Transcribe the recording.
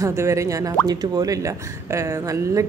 അതുവരെ ഞാൻ അറിഞ്ഞിട്ട് പോലുമില്ല. നല്ല.